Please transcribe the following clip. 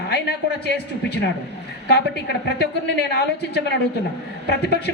అయినా కూడా చేసి చూపించినాడు. కాబట్టి ఇక్కడ ప్రతి ఒక్కరిని నేను ఆలోచించమని అడుగుతున్నా. ప్రతిపక్ష.